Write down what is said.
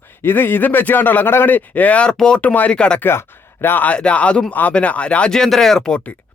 ഇതും വെച്ച് കണ്ടല്ലോ അങ്ങോട്ട് എയർപോർട്ട് മാതിരി കിടക്കുക. അതും പിന്നെ രാജ്യാന്തര എയർപോർട്ട്.